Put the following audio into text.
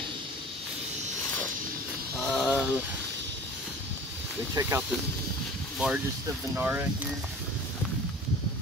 They check out the largest of the Nara here.